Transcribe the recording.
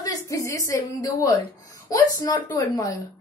Is busy saving the world. What's not to admire?